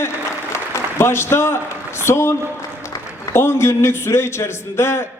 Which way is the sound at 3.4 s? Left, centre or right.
Left.